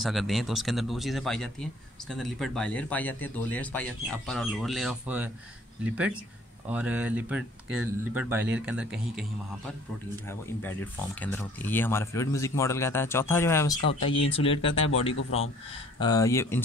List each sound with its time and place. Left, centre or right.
0.0 s speech: centre
10.2 s speech: centre
15.1 s speech: left
16.0 s speech: centre